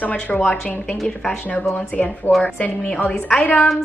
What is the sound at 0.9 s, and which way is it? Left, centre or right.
Speech, centre.